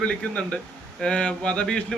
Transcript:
വിളിക്കുന്നുണ്ട്, വധഭീഷണി.